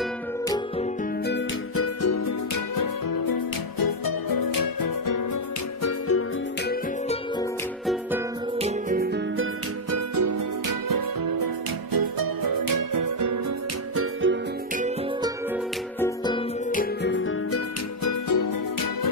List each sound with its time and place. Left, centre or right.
1.2 s music: left
2.0 s music: left
5.8 s music: left
6.7 s music: centre
7.8 s music: centre
8.5 s music: centre
9.8 s music: right
13.9 s music: right
16.7 s music: left
18.0 s music: left